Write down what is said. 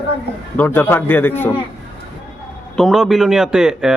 দরজার ফাঁক দিয়ে দেখছো। তোমরাও বিলোনিয়াতে